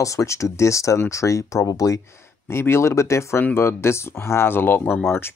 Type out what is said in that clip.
I'll switch to this talent tree, probably. Maybe a little bit different, but this has a lot more March.